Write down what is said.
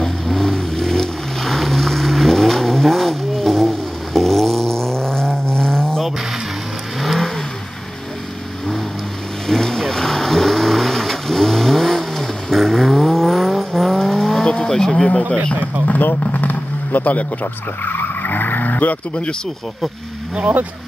Dobra. No to tutaj się wjebał też. No, Natalia Koczapska. Bo jak tu będzie sucho. No.